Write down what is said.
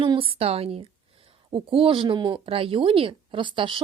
Стані. У кожному районі розташовані.